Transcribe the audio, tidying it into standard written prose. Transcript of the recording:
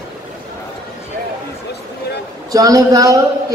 Jonavel.